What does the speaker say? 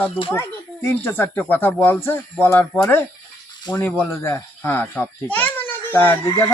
দুটো তিনটে চারটে কথা বলছে, বলার পরে উনি বলে যে হ্যাঁ সব ঠিক আছে। তা জিজ্ঞাসা।